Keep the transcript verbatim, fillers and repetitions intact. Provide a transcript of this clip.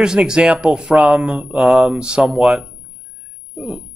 Here's an example from um, somewhat.